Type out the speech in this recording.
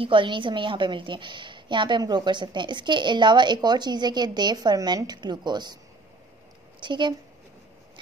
Colonies हमें यहाँ पे मिलती हैं, यहाँ पे हम ग्रो कर सकते हैं। इसके अलावा एक और चीज़ है कि दे फर्मेंट ग्लूकोज, ठीक है।